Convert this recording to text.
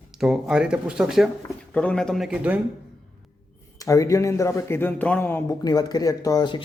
તો આ રીતે પુસ્તક છે. ટોટલ મેં તમને કીધું એમ, આ વિડીયોની અંદર આપણે કીધું એમ ત્રણ બુકની વાત કરીએ. એક તો આ.